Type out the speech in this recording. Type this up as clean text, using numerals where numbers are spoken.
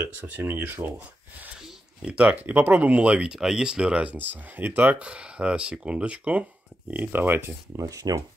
Совсем не дешевых. Итак, и попробуем уловить, а есть ли разница. Итак, секундочку. И давайте начнем.